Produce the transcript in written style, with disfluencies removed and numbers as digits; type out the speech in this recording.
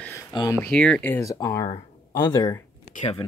Here is our other Kevin.